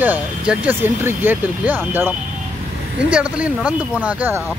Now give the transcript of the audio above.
Judges entry gate இருக்கு இல்லையா, அந்த இடம். இந்த இடத்துலையும் நடந்து போனாக்கா.